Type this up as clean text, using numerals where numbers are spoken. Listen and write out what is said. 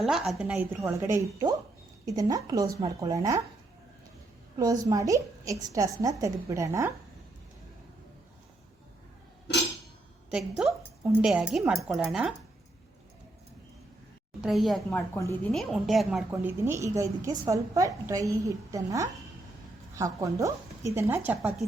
ಅದನ್ನು ಇದ್ರ ಒಳಗಡೆ ಇಟ್ಟು ಇದನ್ನು ಕ್ಲೋಸ್ ಮಾಡ್ಕೊಳ್ಳೋಣ. ಕ್ಲೋಸ್ ಮಾಡಿ ಎಕ್ಸ್ಟ್ರಾಸ್ನ ತೆಗೆದುಬಿಡೋಣ. ತೆಗೆದು ಉಂಡೆಯಾಗಿ ಮಾಡ್ಕೊಳ್ಳೋಣ. ಡ್ರೈ ಆಗಿ ಮಾಡ್ಕೊಂಡಿದ್ದೀನಿ, ಉಂಡೆಯಾಗಿ ಮಾಡ್ಕೊಂಡಿದ್ದೀನಿ. ಈಗ ಇದಕ್ಕೆ ಸ್ವಲ್ಪ ಡ್ರೈ ಹಿಟ್ಟನ್ನು ಹಾಕ್ಕೊಂಡು ಇದನ್ನು ಚಪಾತಿ.